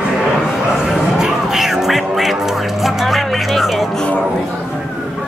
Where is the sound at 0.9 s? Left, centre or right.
Centre.